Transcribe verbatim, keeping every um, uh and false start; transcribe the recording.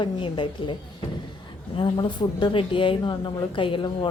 ഭംഗിയുണ്ടായിട്ടില്ലേ? അങ്ങനെ നമ്മൾ ഫുഡ് റെഡിയായി എന്ന് പറഞ്ഞാൽ നമ്മൾ കൈയെല്ലാം.